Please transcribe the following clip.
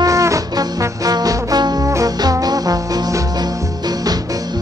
(no speech)